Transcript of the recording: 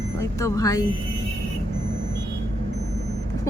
ওই তো ভাই।